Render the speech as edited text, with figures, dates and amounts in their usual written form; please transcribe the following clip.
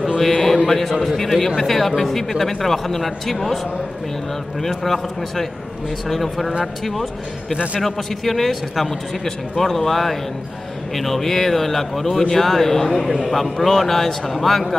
Estuve en varias oposiciones. Yo empecé al principio también trabajando en archivos. Los primeros trabajos que me salieron fueron archivos. Empecé a hacer oposiciones, estaba en muchos sitios, en Córdoba, en Oviedo, en La Coruña, en Pamplona, en Salamanca.